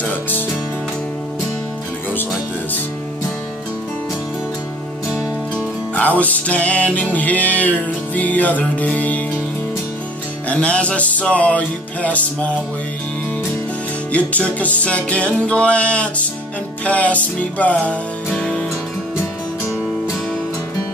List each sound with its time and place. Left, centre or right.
5.9 s music: centre
10.5 s music: centre
14.1 s music: centre